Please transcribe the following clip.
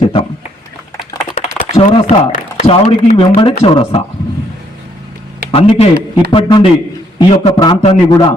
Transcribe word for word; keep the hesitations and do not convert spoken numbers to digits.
అవుతాం. చౌరస్తా చావుడికి వెంబడి చౌరస్తా. అందుకే ఇప్పటి నుండి ఈ యొక్క ప్రాంతాన్ని కూడా.